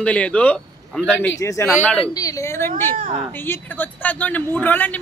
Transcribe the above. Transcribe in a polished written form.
లేదు, అందరికి నేను చేశాను అన్నాడు. లేదండి, టీ ఇక్కడికి వచ్చి తాగుతున్నాండి. 3 రోజులండి.